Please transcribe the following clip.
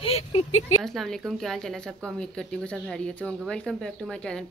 अस्सलाम वालेकुम, क्या हाल चाल है सबका? उम्मीद करती हूँ कि सब खैरियत से होंगे। Welcome back to my channel।